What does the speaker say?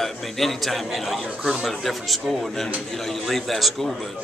I mean, anytime, you know, you recruit them at a different school and then, you know, you leave that school, but